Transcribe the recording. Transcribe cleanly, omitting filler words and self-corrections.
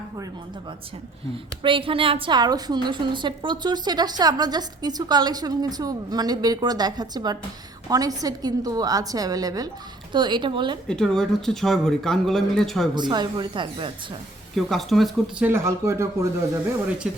ভরির মধ্যে পাচ্ছেন। তো এখানে আছে আরো সুন্দর সুন্দর সেট, প্রচুর সেট আসছে। আমরা জাস্ট কিছু কালেকশন কিছু মানে বের করে দেখাচ্ছি, বাট অনেক সেট কিন্তু আছে অ্যাভেলেবেল। তো এটা বলেন। এটার ওয়েট হচ্ছে 6 ভরি, কানগোলা মিলে 6 ভরি। 6 ভরি থাকবে, আচ্ছা। কেউ কাস্টমাইজ করতে চাইলে হালকা এটা করে দেওয়া যাবে। আবার ইচ্ছে।